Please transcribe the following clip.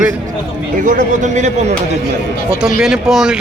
এগুলোটা প্রথম দিনে 15টা দুধ মারবে। প্রথম বিয়ানে 15 লিটার।